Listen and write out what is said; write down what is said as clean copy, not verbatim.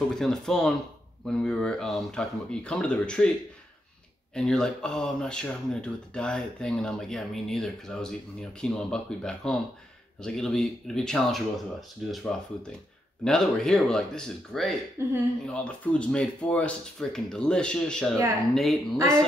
With you on the phone when we were talking about you come to the retreat and you're like, oh, I'm not sure how I'm going to do with the diet thing. And I'm like, yeah, me neither, because I was eating, you know, quinoa and buckwheat back home. I was like, it'll be a challenge for both of us to do this raw food thing. But now that we're here, we're like, this is great. You know, all the food's made for us. It's freaking delicious. Shout out Nate and Lissa.